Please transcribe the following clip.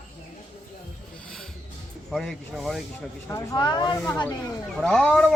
Hare Krishna Hare Krishna Krishna Krishna Hare Hare Hare.